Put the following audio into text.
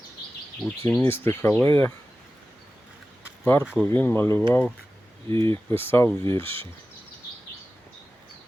У тінистих алеях парку він малював і писав вірші.